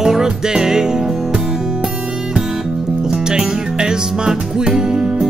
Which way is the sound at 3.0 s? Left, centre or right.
Centre.